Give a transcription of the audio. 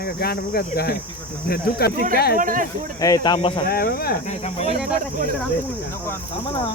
गाणं बघत का दुकान काय? ए, थांब, बसा. काय बाबा.